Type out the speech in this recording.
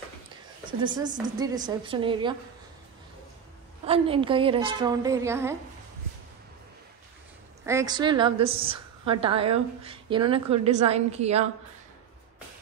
So this is the reception area and इनका ये restaurant area है। I actually love this attire, ये इन्होंने खुद डिज़ाइन किया।